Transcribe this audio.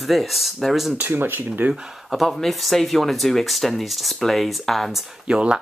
This, there isn't too much you can do, apart from if, say, if you wanted to extend these displays and your